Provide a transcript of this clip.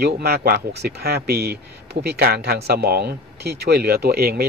ยุมากกว่า 65 ปี ผู้พิการทางสมองที่ช่วยเหลือตัวเองไม่